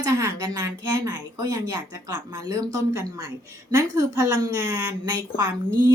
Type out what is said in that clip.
จะห่างกันนานแค่ไหนก็ยังอยากจะกลับมาเริ่มต้นกันใหม่ นั่นคือพลังงานในความเงียบ